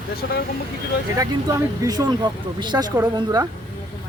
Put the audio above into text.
150 টাকার কম্বো কি কি রয়েছে? এটা কিন্তু আমি ভীষণ ভক্ত, বিশ্বাস করো বন্ধুরা।